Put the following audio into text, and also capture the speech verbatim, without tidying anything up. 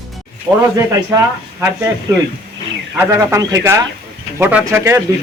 Oro je kaisa harpek tui a jaga tam khaika হঠাৎ থাকে দুই।